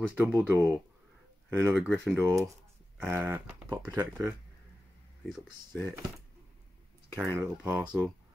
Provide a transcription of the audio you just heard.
Was Dumbledore and another Gryffindor pop protector. He looks sick. He's carrying a little parcel.